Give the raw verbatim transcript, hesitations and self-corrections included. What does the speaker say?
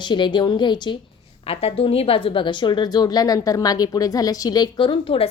शिलाई देऊन घ्यायची. आता दोन्ही बाजू बघा, शोल्डर जोडल्यानंतर मागे पुढे झालं, शिलाई करून थोडा.